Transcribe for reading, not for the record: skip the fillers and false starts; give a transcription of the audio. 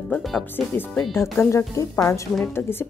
अब सिर्फ इस पर ढक्कन रख के 5 मिनट तक इसे